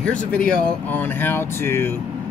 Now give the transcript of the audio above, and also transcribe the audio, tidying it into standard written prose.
Here's a video on how to